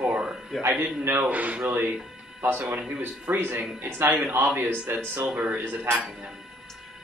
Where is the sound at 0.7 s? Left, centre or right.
Right.